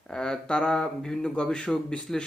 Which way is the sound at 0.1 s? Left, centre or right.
Centre.